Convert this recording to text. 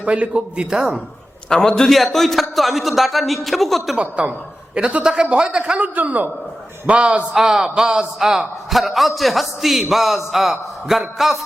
পাইলে কোপ দিতাম, আমার যদি এতই থাকতো আমি তো দাটা নিক্ষেপও করতে পারতাম। এটা তো তাকে ভয় দেখানোর জন্য। বাজ আ বাজ আ হর আঁচে হস্তি বাজ আ গর কাফ।